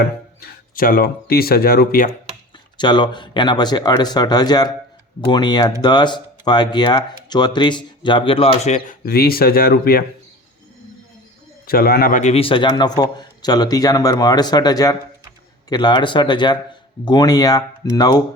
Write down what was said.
ચલો, 30,000 રૂપિયા. ચલો, એના પછી 68,000 ગુણ્યા 10 ભાગ્યા 34, જવાબ કેટલો આવશે? 20,000 રૂપિયા. ચલો, આના ભાગે 20,000 નફો. ચલો, ત્રીજા નંબરમાં 68,000, કેટલા? 68,000 ગુણ્યા 9.